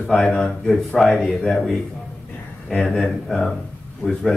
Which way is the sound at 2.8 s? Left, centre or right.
Centre.